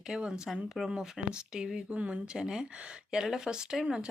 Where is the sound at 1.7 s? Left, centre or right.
Right.